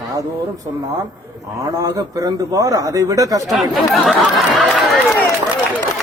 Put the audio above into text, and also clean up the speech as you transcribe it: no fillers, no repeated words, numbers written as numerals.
காதோறும் சொன்னான், ஆணாக பிறந்து பார், அதை விட கஷ்டம்.